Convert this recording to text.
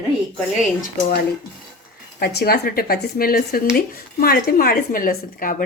ఈక్వల్గా వేయించుకోవాలి. పచ్చి వాసన ఉంటే పచ్చి స్మెల్ వస్తుంది, మాడితే మాడి స్మెల్ వస్తుంది. కాబట్టి.